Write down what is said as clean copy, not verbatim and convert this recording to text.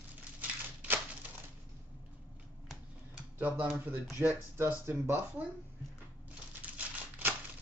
Double diamond for the Jets, Dustin Byfuglien.